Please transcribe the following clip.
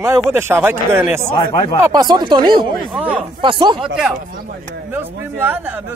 Mas eu vou deixar, vai que ganha nessa. Vai, vai, vai. Ah, passou do Toninho? Passou? Hotel, meus primos lá, meus